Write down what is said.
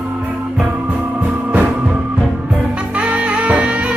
(no speech)